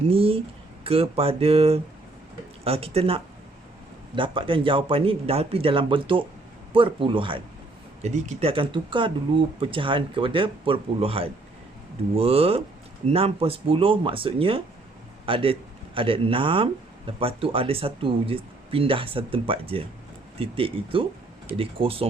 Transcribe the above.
Ini kepada kita nak dapatkan jawapan ni tapi dalam bentuk perpuluhan. Jadi kita akan tukar dulu pecahan kepada perpuluhan. 2, 6 per 10 maksudnya ada 6, lepas tu ada 1 je, pindah satu tempat je. Titik itu jadi 0.